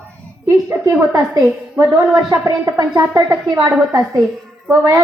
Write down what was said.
30% होत असते व 2 वर्षापर्यंत 75% वाढ होत असते व वया.